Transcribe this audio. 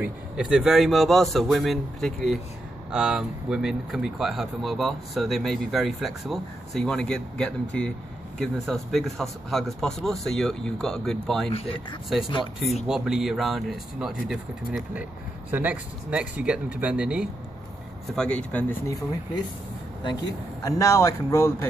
If they're very mobile, so women, particularly women, can be quite hypermobile, so they may be very flexible. So you want to get them to give themselves the biggest hug as possible, so you've got a good bind there, so it's not too wobbly around and it's not too difficult to manipulate. So next you get them to bend their knee. So if I get you to bend this knee for me, please. Thank you. And now I can roll the patient.